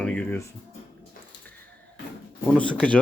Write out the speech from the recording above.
Görüyorsun. Onu sıkacağız.